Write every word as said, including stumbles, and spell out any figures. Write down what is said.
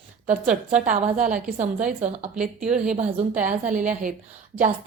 तर चटचट आवाज आला की समजायचं आपले तीळ हे भाजून तयार झालेले आहेत. जास्त.